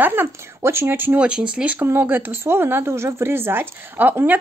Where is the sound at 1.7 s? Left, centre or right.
Right.